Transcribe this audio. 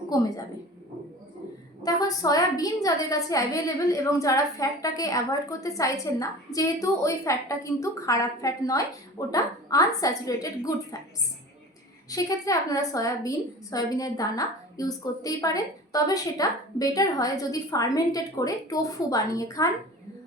কমে যাবে। তো এখন সয়াবিন যাদের কাছে অ্যাভেলেবেল এবং যারা ফ্যাটটাকে অ্যাভয়েড করতে চাইছেন না, যেহেতু ওই ফ্যাটটা কিন্তু খারাপ ফ্যাট নয়, ওটা unsaturated good fats, সেক্ষেত্রে আপনারা সয়াবিনের দানা ইউজ করতেই পারেন। তবে সেটা বেটার হয় যদি ফার্মেন্টেড করে টোফু বানিয়ে খান।